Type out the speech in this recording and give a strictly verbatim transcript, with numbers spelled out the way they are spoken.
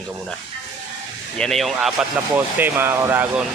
Ko muna. Yan na yung apat na poste, mga Koragon.